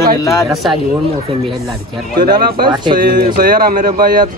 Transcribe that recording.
Rastaji won mo fembi kadi laaɓi ceer. Joni ala basi, so yarama eɗen mbawi yaade.